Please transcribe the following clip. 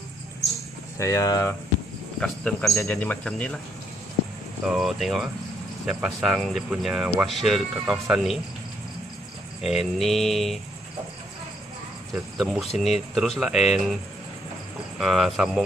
Saya customkan dia jadi macam ni lah. So tengok, saya pasang dia punya washer ke kawasan ni. And ni saya tembus sini terus lah and sambung.